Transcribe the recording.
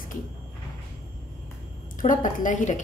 इसकी, थोड़ा पतला ही रखें।